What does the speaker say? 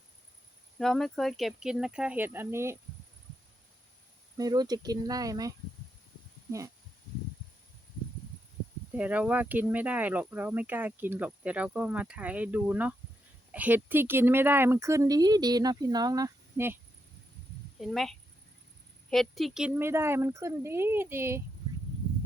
เราไม่เคยเก็บกินนะคะ เห็ดอันนี้ ไม่รู้จะกินได้ไหม เนี่ย แต่เราว่ากินไม่ได้หรอก เราไม่กล้ากินหรอก แต่เราก็มาถ่ายให้ดูเนาะ เห็ดที่กินไม่ได้มันขึ้นดีดีเนาะพี่น้องเนาะ นี่ เห็นไหม เห็ดที่กินไม่ได้มันขึ้นดีดี